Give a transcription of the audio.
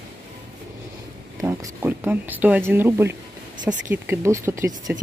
Так, сколько? 101 рубль со скидкой. Был 131.